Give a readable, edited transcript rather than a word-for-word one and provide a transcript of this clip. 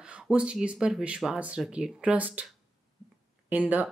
उस चीज़ पर विश्वास रखिए, trust in the